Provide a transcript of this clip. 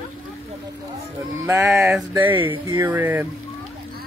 It's a nice day here in